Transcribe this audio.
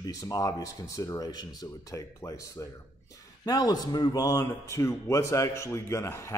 Be some obvious considerations that would take place there. Now let's move on to what's actually going to happen.